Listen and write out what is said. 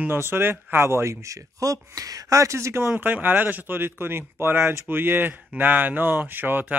کندانسور هوایی می‌شه. خب هر چیزی که ما می‌خوایم عرقش رو تولید کنیم، بارنج بویه، نعنا، شات.